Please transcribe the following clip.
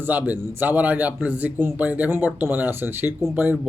যাবেন, যাওয়ার আগে আপনি যে কোম্পানিতে এখন বর্তমানে আছেন সেই কোম্পানির।